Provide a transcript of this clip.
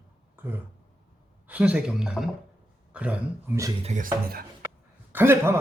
그 손색이 없는 그런 음식이 되겠습니다. 감사합니다.